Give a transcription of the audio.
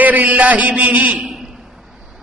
الله به.